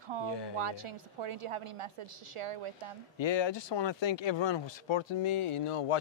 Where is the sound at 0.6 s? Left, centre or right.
Right.